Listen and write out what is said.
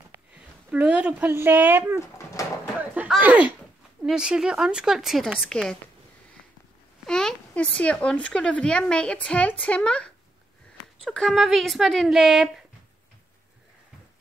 Bløder du på læben? Jeg siger lige undskyld til dig, skat. Ikke? Jeg siger undskyld, det er fordi Amalie talte til mig. Så kom og vis mig din læbe.